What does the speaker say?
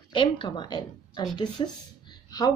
M comma N, and this is how